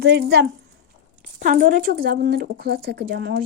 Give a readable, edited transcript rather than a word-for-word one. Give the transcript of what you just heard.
Pandora çok güzel. Bunları okula takacağım.